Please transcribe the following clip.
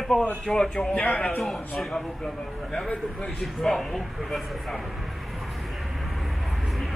包叫我 200多块一块，我看不出啥物事。